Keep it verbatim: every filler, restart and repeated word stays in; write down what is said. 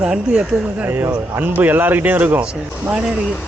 அன்பு எப்பவுமே தான். ஐயோ, அன்பு எல்லாருக்கிட்டையும் இருக்கும். மாநகர.